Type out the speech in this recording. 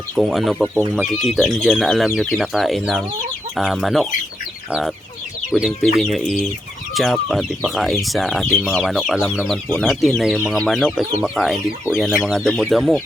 Kung ano pa pong makikita nyo dyan na alam nyo kinakain ng manok. At pwedeng pwede nyo i-chop at ipakain sa ating mga manok. Alam naman po natin na yung mga manok ay kumakain din po yan ng mga damo-damo.